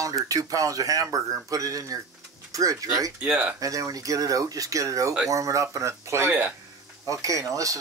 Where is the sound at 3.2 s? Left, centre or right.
Centre.